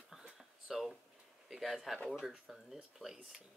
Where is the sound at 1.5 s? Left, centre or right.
Centre.